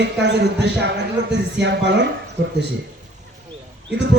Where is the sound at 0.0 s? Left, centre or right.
Right.